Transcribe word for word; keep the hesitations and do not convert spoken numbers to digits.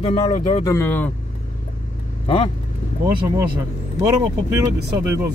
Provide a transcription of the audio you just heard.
Malo da odemo, a? Može, može. Moramo po prirodi sad da izlazimo.